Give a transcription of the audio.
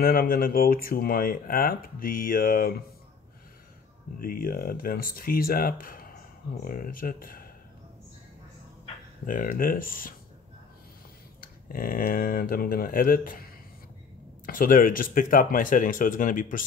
Then I'm gonna go to my app, the AdvancedFees app. Where is it? There it is. And I'm gonna edit. So there, it just picked up my settings. So it's gonna be